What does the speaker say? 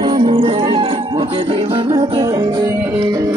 मोके दीवाना।